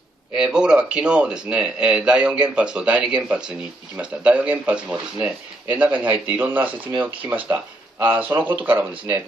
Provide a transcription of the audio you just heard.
僕らは昨日ですね、第4原発と第2原発に行きました。第4原発もですね、中に入っていろんな説明を聞きました。そのことからもですね、